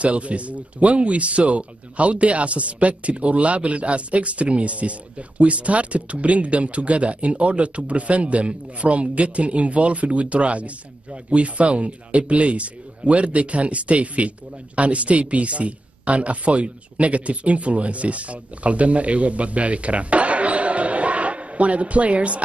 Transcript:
Themselves. When we saw how they are suspected or labeled as extremists, we started to bring them together in order to prevent them from getting involved with drugs. We found a place where they can stay fit and stay busy and avoid negative influences. Qaldanna ay uga badbaadi karaan. One of the players.